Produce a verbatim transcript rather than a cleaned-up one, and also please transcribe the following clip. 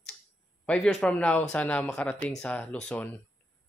Five years from now, sana makarating sa Luzon.